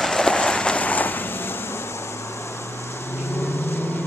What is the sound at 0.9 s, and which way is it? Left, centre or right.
Vehicle, left.